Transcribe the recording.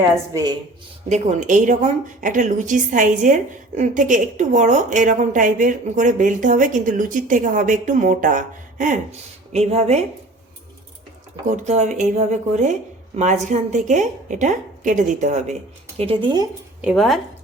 আসবে। দেখুন, এই রকম একটা লুচির সাইজের থেকে একটু বড় এরকম টাইপের করে বেলতে হবে, কিন্তু লুচির থেকে হবে একটু মোটা। হ্যাঁ, এইভাবে করতে হবে। এইভাবে করে মাঝখান থেকে এটা কেটে দিতে হবে। কেটে দিয়ে এবার